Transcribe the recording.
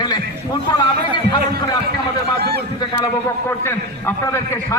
Football আবেগে ধারণ করে আজকে আমাদের মাঝে উপস্থিত খেলা উপভোগ করছেন। আপনাদেরকে।